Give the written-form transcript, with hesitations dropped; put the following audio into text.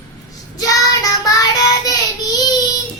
ಜಾಣ ಮಾಡದೆ ನೀ.